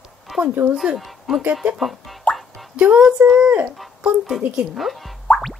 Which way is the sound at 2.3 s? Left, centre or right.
Centre.